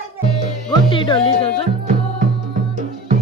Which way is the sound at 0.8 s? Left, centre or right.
Centre.